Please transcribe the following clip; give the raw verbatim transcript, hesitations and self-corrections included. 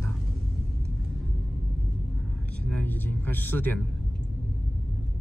现在已经快四点了。